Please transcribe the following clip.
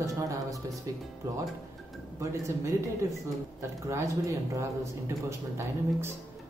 Does not have a specific plot, but it's a meditative film that gradually unravels interpersonal dynamics.